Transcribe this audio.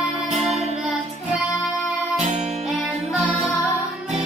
That's gray and lonely.